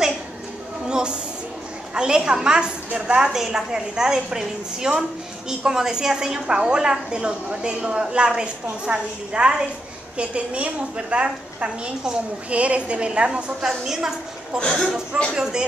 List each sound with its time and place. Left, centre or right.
0.8 s a sound: centre
2.0 s a woman's voice: centre
3.3 s a woman's voice: centre
13.6 s a woman's voice: centre
14.6 s speech: centre